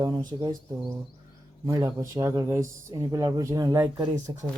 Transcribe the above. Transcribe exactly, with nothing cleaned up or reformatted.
જવાનું છે ગાઈસ. તો મળ્યા પછી આગળ ગાઈસ. એની પહેલાં આપણી ચેનલ લાઈક કરી, સબસ્ક્રાઈબ.